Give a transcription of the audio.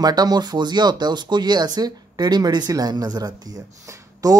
मेटामॉर्फोजिया होता है उसको ये ऐसे टेढ़ी मेढ़ी सी लाइन नज़र आती है। तो।